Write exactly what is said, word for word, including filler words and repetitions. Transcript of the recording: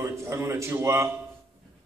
Ta nuna cewa.